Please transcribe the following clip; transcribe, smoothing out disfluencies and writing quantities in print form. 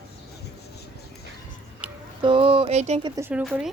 তো এই ট্যাঙ্কিতে শুরু করি।